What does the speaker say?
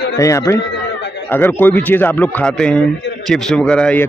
है यहाँ पे। अगर कोई भी चीज़ आप लोग खाते हैं, चिप्स वगैरह या।